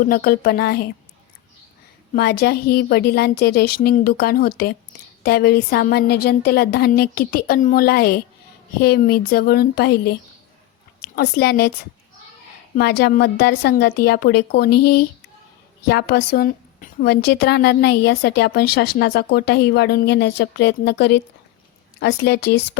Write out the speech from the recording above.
पूर्ण कल्पना आहे. माझ्याही वडिलांचे रेशनिंग दुकान होते. त्यावेळी सामान्य जनतेला धान्य किती अनमोल आहे हे मी जवळून पाहिले असल्यानेच माझ्या मतदारसंघात यापुढे कोणीही यापासून वंचित राहणार नाही यासाठी आपण शासनाचा कोटाही वाढवून घेण्याचा प्रयत्न करीत असल्याची.